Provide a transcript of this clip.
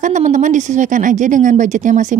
Kan teman-teman disesuaikan aja dengan budgetnya masing.